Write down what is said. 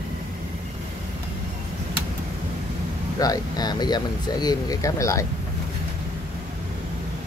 Rồi, bây giờ mình sẽ ghim cái cáp này lại.